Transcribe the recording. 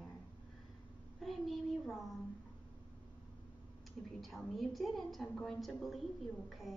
But I may be wrong. If you tell me you didn't, I'm going to believe you, okay?